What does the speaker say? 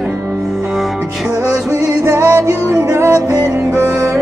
Because without you nothing burns.